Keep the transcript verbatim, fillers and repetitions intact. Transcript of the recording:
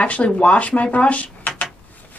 Actually wash my brush.